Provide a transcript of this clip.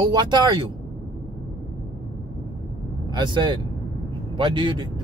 What are you? I said, what do you do?